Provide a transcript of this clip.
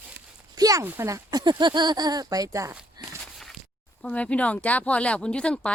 เพียงพะนะ ไปจ้า พ่อแม่พี่น้องจ้าพอแล้วพุ่นอยู่ทั้งปลาย